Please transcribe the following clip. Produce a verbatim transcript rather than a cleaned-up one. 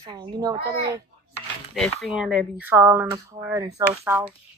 Sand. You know what that is? That sand that be falling apart and so soft.